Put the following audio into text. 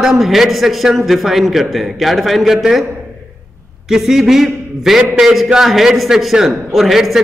हम head section define करते हैं। क्या डिफाइन करते हैं? किसी भी वेब पेज का हेड सेक्शन, और हेड।